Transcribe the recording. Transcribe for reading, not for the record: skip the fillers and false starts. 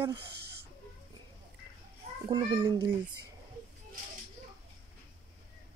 كله بالإنجليزي.